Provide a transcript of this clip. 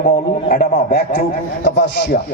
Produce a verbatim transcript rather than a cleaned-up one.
Ball Adama back to Kapasia.